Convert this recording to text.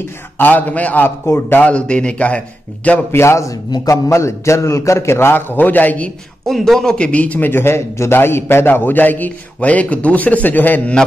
आग में आपको डाल देने का है। जब प्याज मुकम्मल जल करके राख हो जाएगी, उन दोनों के बीच में जो है जुदाई पैदा हो जाएगी, वह एक दूसरे से जो है।